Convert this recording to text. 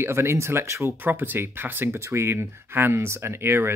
Of an intellectual property passing between hands and eras.